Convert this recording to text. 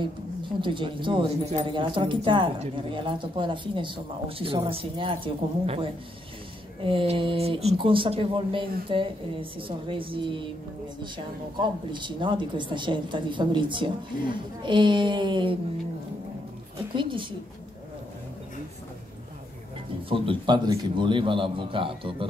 Appunto i genitori che gli hanno regalato la chitarra, gli hanno regalato poi alla fine, insomma, o si sono rassegnati o comunque inconsapevolmente si sono resi, diciamo, complici, no, di questa scelta di Fabrizio. E quindi sì. In fondo il padre che voleva l'avvocato, però.